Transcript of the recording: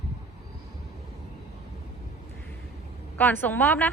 ก่อนส่งมอบนะ